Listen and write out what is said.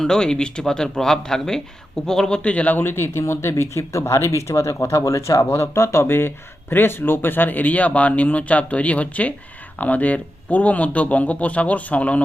এই বৃষ্টিপাতের প্রভাব থাকবে। উপকূলবর্তী জেলাগুলিতে ইতিমধ্যে বিক্ষিপ্ত ভারী বৃষ্টিপাতের কথা বলেছে আবহাওয়া দপ্তর। তবে fresh low pressure area বা নিম্নচাপ তৈরি হচ্ছে আমাদের পূর্ব মধ্য বঙ্গোপসাগর সংলগ্ন।